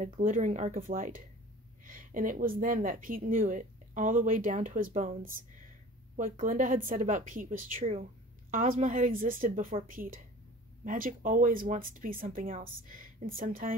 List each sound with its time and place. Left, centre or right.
0.0 s speech: right